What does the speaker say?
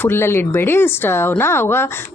ಫುಲ್ಲಲ್ಲಿ ಇಡಬೇಡಿ ಸ್ಟವ್ನ, ಆವಾಗ.